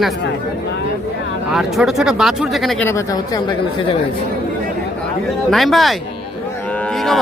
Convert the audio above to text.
দিনাজপুর। আর ছোট ছোট বাছুর যেখানে কেনা বেচা হচ্ছে আমরা কিন্তু সে জায়গায় রয়েছি। নাইম ভাই, কি খবর?